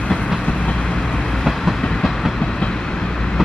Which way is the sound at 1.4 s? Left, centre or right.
Centre.